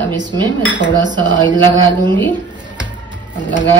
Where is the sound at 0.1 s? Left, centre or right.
Centre.